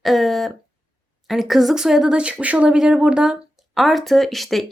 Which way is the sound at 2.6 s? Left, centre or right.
Centre.